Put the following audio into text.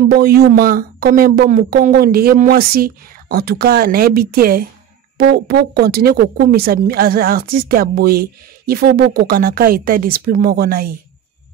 Bon yuma, comme un bon mokongo, ndenge mwasi. En tout cas nayebi te, po continuer kokumisa artiste ya boye, il faut bokokana ka état d'esprit moko na ye.